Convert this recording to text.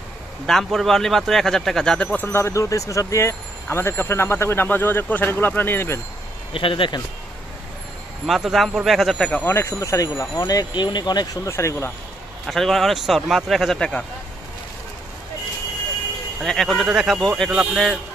দাম পড়বে অনলি মাত্র 1000 টাকা। যাদের পছন্দ হবে দ্রুত স্ক্রিনশট দিয়ে আমাদের ক্যাপশন নাম্বার থাকবে, নাম্বার যোগাযোগ করে শাড়িগুলো আপনারা নিয়ে নেবেন। এই শাড়ি দেখেন, মাত্র দাম পড়বে 1000 টাকা। অনেক সুন্দর শাড়িগুলো, অনেক ইউনিক, অনেক সুন্দর শাড়িগুলো। আর শাড়িগুলো অনেক সফট, মাত্র 1000 টাকা। এখন যেটা দেখাবো এটা হলো আপনার